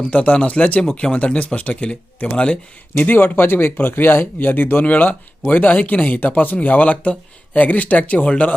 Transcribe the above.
कमतरता नसल्याचे मुख्यमंत्र्यांनी स्पष्ट केले. ते म्हणाले, निधी वाटपाची एक प्रक्रिया आहे. यादी दोन वेळा वैध आहे की नाही तपासून घ्यावं लागतं. ॲग्रीस्टॅकचे होल्डर.